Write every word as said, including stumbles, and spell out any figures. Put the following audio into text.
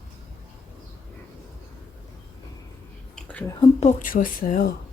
물을 흠뻑 주었어요.